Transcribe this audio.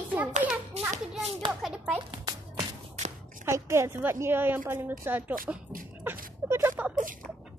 Siapa yang nak kena duduk kat depan? Haikal sebab dia yang paling besar, cok. Aku dapat apa?